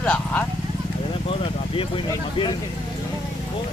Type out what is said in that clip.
அதெல்லாம் போதாட்டும், அப்படியே போய் அப்படியே.